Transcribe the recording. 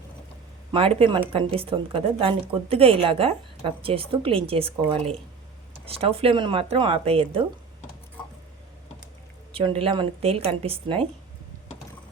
మాడిపోయి మనకు కనిపిస్తుంది కదా, దాన్ని కొద్దిగా ఇలాగా రబ్ చేస్తూ క్లీన్ చేసుకోవాలి. స్టవ్ ఫ్లేమ్ని మాత్రం ఆపేయద్దు. చూడండి, ఇలా మనకు తేలు కనిపిస్తున్నాయి.